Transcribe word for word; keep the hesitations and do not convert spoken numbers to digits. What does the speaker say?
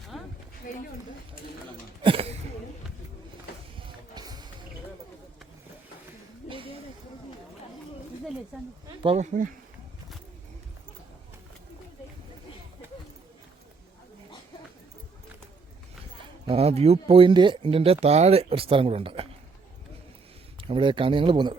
വാ, വാ, വാ. ആ വ്യൂ പോയിന്റിന്റെ താഴെ ഒരു സ്ഥലം കൂടെ ഉണ്ട്. അവിടേക്കാണ് ഞങ്ങൾ പോകുന്നത്.